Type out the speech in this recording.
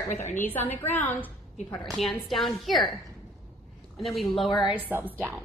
With our knees on the ground, we put our hands down here, and then we lower ourselves down.